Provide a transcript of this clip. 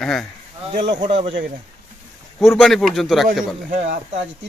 হ্যাঁ, 1.5 লক্ষ টাকা বেচা কিনা। কুরবানি পর্যন্ত রাখতে পারলে। হ্যাঁ, আজ।